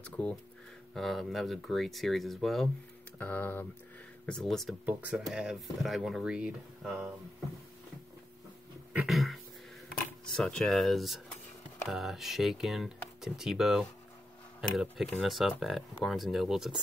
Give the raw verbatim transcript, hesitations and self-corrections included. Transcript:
Cool. Um, that was a great series as well. Um, there's a list of books that I have that I want to read, um, such as uh, Shaken, Tim Tebow. I ended up picking this up at Barnes and Noble's. It's